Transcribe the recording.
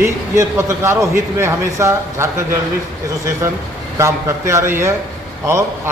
ये पत्रकारों हित में हमेशा झारखंड जर्नलिस्ट एसोसिएशन काम करते आ रही है और।